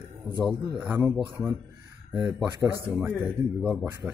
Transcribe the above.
Ucaldı. Həmin vaxt mən başqa istiqamətdə idim, Vüqar başqa.